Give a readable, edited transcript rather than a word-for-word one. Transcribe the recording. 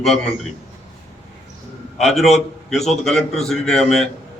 વિભાગ મંત્રી. આજરોજ કેશોદ કલેક્ટરશ્રીને અમે